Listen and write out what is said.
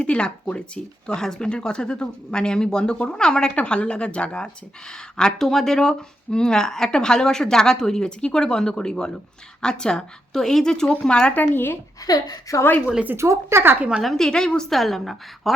লাভ করেছি। তো হাজব্যান্ডের কথাতে তো মানে আমি বন্ধ করবো না, আমার একটা ভালো লাগার জায়গা আছে, আর তোমাদেরও একটা ভালোবাসার জায়গা তৈরি হয়েছে, কী করে বন্ধ করি বলো? আচ্ছা, তো এই যে চোখ মারাটা নিয়ে সবাই বলেছে চোখটা কাকে মারলাম, আমি তো এটাই বুঝতে পারলাম না।